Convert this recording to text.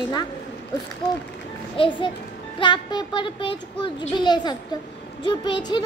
ना उसको ऐसे craft paper page कुछ भी ले सकते हो। जो पेज है।